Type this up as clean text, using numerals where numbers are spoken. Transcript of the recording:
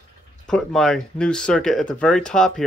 Put my new circuit at the very top here.